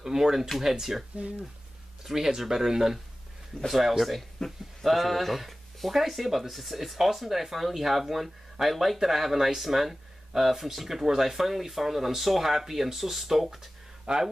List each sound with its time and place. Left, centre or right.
0.0 s speech: centre
2.0 s speech: centre
4.4 s speech: centre
4.8 s speech: centre
14.1 s speech: right